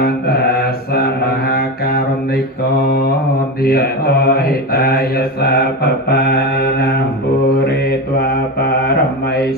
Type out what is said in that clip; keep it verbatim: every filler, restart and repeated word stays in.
ตัสสะมหาการุณิโก เดียโตหิตายสะปปานังปุริตวาปารมัย